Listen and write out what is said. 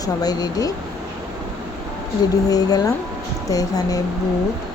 সবাই ready ready হয়ে গেলাম। তো এখানে বুট।